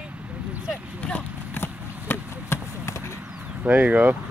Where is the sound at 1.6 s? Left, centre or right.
Left.